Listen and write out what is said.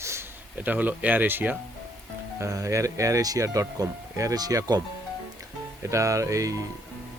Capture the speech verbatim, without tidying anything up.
এটা হলো air Asia, air air Asia dot com, air Asia com. এটা এই।